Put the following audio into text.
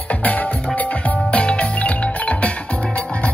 (no speech)